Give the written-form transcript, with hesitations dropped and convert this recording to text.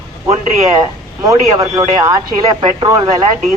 ஒன்றிய மோடி அவர்களுடைய ஆட்சியில பெட்ரோல் விலை,